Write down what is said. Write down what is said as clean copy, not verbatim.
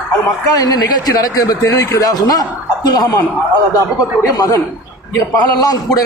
அது மக்கள் என்ன நிகழ்ச்சி நடக்குது என்பதை தெரிவிக்கிறதா சொன்னால் அப்துல் ரஹ்மான், அதாவது அபூபக்கருடைய மகன், இங்கே பகலெல்லாம் கூட.